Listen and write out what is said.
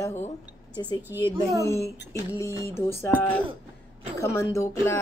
हो, जैसे कि ये दही, इडली, डोसा, खमन ढोकला।